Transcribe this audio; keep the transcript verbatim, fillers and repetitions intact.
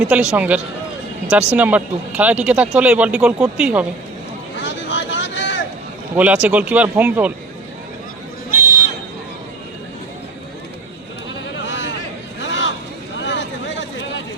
মিতালি সঙ্গের jersey number two. খেলায় টিকে থাকতে হলে এই বলটি গোল করতেই হবে। গোলে আছে গোলকিপার ভোম্বল।